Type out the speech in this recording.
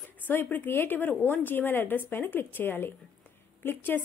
So ఇప్పుడు create your own Gmail address పైన click చేయాలి. క్లిక్ చేసి